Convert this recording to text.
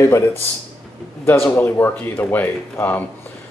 But it doesn't really work either way.